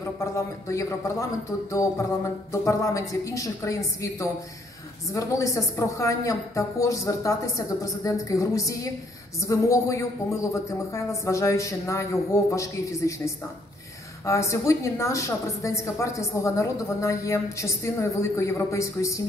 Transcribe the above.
До Європарламенту, до парламентів інших країн світу. Звернулися з проханням також звертатися до президентки Грузії з вимогою помилувати Михайла, зважаючи на його важкий фізичний стан. А сьогодні наша президентська партія «Слуга народу», вона є частиною великої європейської сім'ї.